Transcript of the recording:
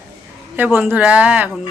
হে বন্ধুরা, এখন।